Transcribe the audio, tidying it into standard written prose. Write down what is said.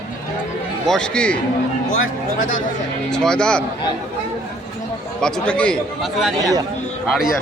বয়স কি? 6 দাঁত। বাছুরটা কি? আড়িয়া।